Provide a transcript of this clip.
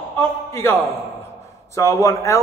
Off you go. So I want L.